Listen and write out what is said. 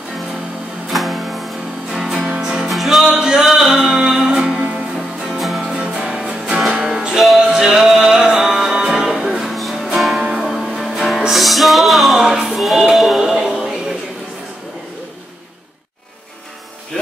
Georgia, Georgia, song for.